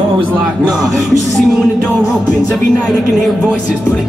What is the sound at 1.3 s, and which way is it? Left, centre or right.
Music, centre.